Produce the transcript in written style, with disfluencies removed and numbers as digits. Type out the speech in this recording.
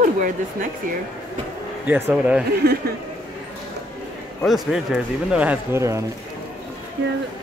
Would wear this next year. Yeah, so would I. Or the Spirit jersey, even though it has glitter on it. Yeah.